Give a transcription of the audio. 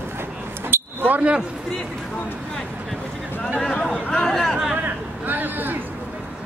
Корнер.